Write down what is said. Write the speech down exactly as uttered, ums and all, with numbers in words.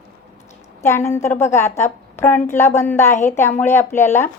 त्यानंतर बघा, आता फ्रंटला बंद आहे, त्यामुळे आपल्याला.